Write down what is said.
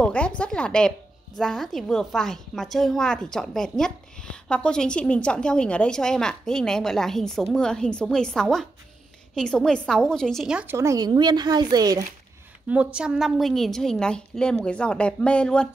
Ghép rất là đẹp, giá thì vừa phải mà chơi hoa thì trọn vẹn nhất. Hoặc cô chú anh chị mình chọn theo hình ở đây cho em ạ. Cái hình này em gọi là hình số 10, hình số 16 à. Hình số 16 cô chú anh chị nhá. Chỗ này thì nguyên hai dề này. 150.000 cho hình này, lên một cái giỏ đẹp mê luôn.